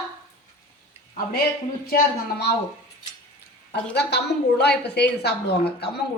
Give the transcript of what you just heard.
அப்படியே குளிர்ச்சியாக இருக்கும் அந்த மாவு. அதுக்கு தான் கம்மங்கூழ்லாம் இப்போ செய்து சாப்பிடுவாங்க. கம்மங்கூழ்.